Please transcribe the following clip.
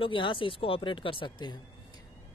लोग यहाँ से इसको ऑपरेट कर सकते हैं।